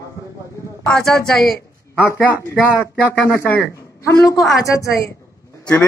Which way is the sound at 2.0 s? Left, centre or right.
Left.